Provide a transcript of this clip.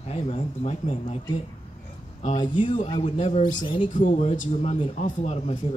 Hey man, the mic man liked it. You, I would never say any cruel words. You remind me an awful lot of my favorite.